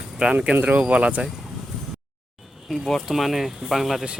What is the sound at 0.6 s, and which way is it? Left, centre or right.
Speech, right.